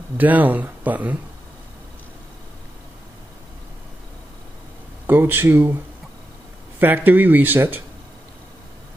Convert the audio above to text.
Down button. Go to factory reset.